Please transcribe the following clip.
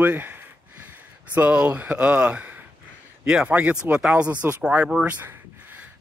It. So, yeah, if I get to 1,000 subscribers,